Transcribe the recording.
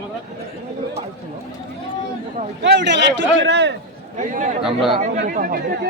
আমরা।